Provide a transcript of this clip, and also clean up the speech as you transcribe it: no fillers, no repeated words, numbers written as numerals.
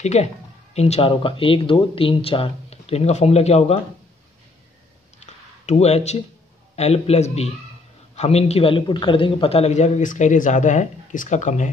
ठीक है, इन चारों का 1 2 3 4, तो इनका फॉर्मूला क्या होगा, 2HL plus B। हम इनकी वैल्यू पुट कर देंगे, पता लग जाएगा किसका एरिया ज़्यादा है किसका कम है।